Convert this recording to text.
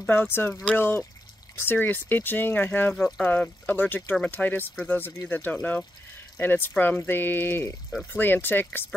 Bouts of real serious itching. I have allergic dermatitis, for those of you that don't know, and it's from the flea and tick.